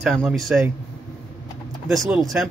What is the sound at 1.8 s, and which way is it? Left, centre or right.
Speech, centre.